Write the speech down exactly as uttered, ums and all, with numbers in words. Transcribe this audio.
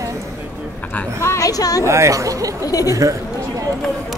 Hi. Hi, John. Hi.